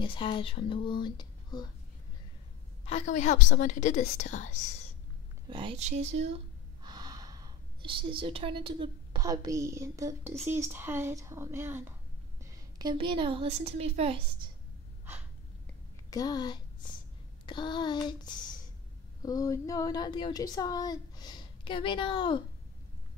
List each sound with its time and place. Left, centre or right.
0.0 s speech: left
2.8 s speech: left
5.5 s speech: right
6.8 s a woman's voice: centre
16.1 s speech: centre